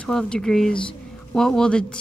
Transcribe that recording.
12 degrees, what will the